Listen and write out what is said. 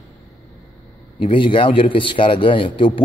Em vez de ganhar o dinheiro que esses caras ganham, teu